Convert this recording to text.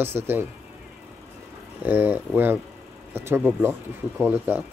That's the thing. We have a Turboblock, if we call it that.